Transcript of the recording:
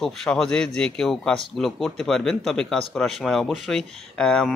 খুব সহজে যে কেউ কাজগুলো করতে পারবেন। তবে কাজ করার সময় অবশ্যই